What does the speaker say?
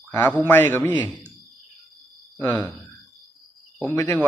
หาผู้ใหม่ก็มี ผมก็จั่งว